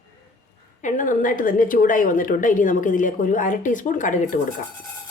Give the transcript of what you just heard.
എണ്ണ നന്നായിട്ട് തന്നെ ചൂടായി വന്നിട്ടുണ്ട്. ഇനി നമുക്കിതിലേക്ക് ഒരു അര ടീസ്പൂൺ കടുകിട്ട് കൊടുക്കാം.